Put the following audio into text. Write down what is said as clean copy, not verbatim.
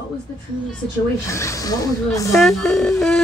What was the true situation? What was really going on?